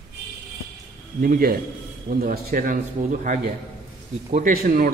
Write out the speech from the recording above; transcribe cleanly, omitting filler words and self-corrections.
ನಿಮಗೆ ಒಂದು ಆಶ್ಚರ್ಯ ಅನ್ನಿಸ್ಬೋದು. ಹಾಗೆ ಈ ಕೊಟೇಶನ್.